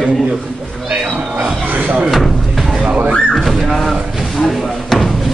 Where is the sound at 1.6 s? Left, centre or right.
Right.